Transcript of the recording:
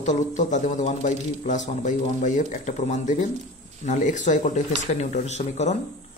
উত্তল তাদের মধ্যে 1 by V plus 1 by 1 by F একটা প্রমাণ দেবেন, নাহলে x y equal to F square নিউটনের সমীকরণ।